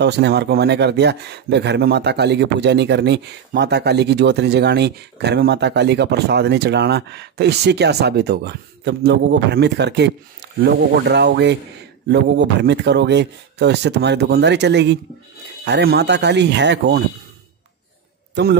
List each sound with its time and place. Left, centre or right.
0.0 s a man's voice: right
18.3 s a man's voice: right